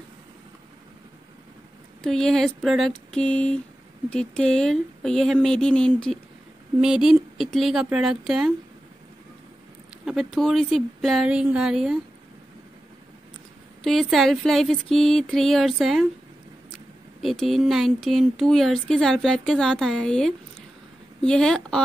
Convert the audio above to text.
तो ये है इस प्रोडक्ट की डिटेल और ये है मेड इन इटली का प्रोडक्ट है। यहाँ पे थोड़ी सी ब्लरिंग आ रही है। तो ये सेल्फ लाइफ इसकी 3 इयर्स है, 18, 19, 2 इयर्स की सेल्फ लाइफ के साथ आया ये। ये है।